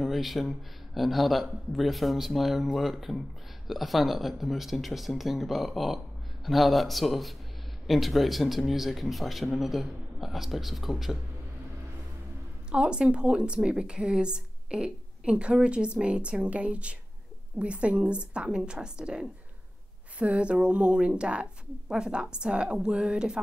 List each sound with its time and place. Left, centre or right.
0.0 s a man's voice: centre
12.7 s a woman's voice: centre